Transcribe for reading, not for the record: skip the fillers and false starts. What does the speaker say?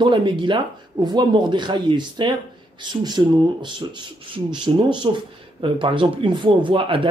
Dans la Megillah, on voit Mordechai et Esther sous ce nom, sauf par exemple une fois on voit.